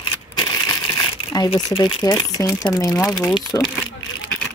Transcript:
Aí você vai ter assim também no avulso.